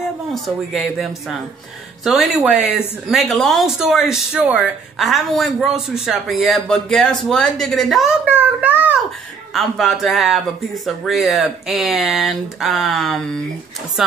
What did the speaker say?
On, so we gave them some. So anyways, make a long story short, I haven't went grocery shopping yet, but guess what? Diggity dog, dog, dog. I'm about to have a piece of rib and some.